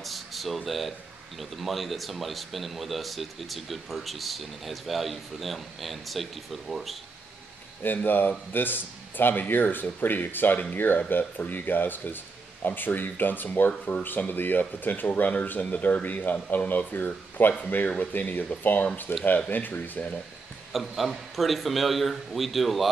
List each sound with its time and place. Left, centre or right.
0.0 s a sound: centre
0.7 s speech: centre
7.8 s speech: left
19.1 s speech: left
19.5 s speech: left
20.7 s speech: centre